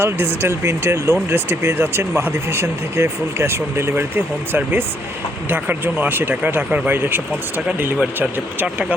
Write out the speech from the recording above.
Digital প্রিন্টের loan ড্রেসটি পেয়ে যাচ্ছেন মাহাদি ফ্যাশন থেকে full cash on ডেলিভারিতে, হোম সার্ভিস। ঢাকার জন্য 80 টাকা, ঢাকার বাইরে 150 টাকা, ডেলিভারি চার্জে 4 টাকা।